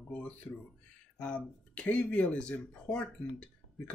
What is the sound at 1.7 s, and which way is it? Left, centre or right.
Speech, left.